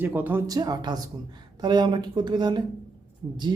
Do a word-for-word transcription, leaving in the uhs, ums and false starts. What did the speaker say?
কত হচ্ছে? আঠাশ গুণ। তাহলে আমরা কি করতে পারি? তাহলে জি।